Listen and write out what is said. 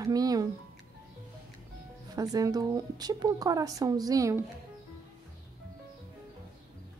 Arminho, fazendo tipo um coraçãozinho.